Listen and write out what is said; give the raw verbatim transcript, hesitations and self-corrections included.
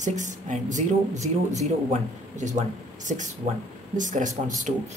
six and zero zero zero one, which is one six one. This corresponds to